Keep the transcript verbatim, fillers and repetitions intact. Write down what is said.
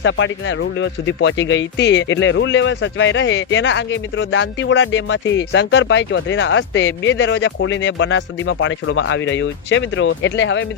સપાટી તેના rule level સુધી પહોંચી ગઈ હતી. એટલે રૂલ લેવલ સચવાઈ રહે તેના અંગે મિત્રો, દાંતીવાડા ડેમમાંથી શંકરભાઈ ચૌધરીના હસ્તે બે દરવાજા ખોલીને બનાસ નદીમાં પાણી છોડવામાં આવી રહ્યું છે મિત્રો. એટલે હવે.